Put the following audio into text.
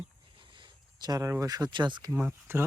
চারার বয়স হচ্ছে আজকে মাত্র।